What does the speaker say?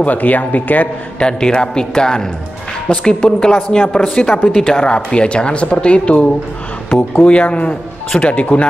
Bagi yang piket dan dirapikan. Meskipun kelasnya bersih tapi tidak rapi ya, jangan seperti itu. Buku yang sudah digunakan.